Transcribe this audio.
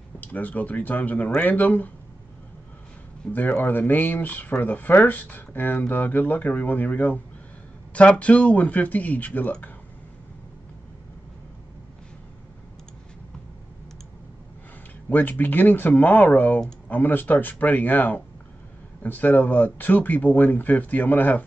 Let's go 3 times in the random. There are the names for the first, and good luck, everyone. Here we go. Top 2 win 50 each. Good luck. Which, beginning tomorrow, I'm going to start spreading out. Instead of 2 people winning 50, I'm going to have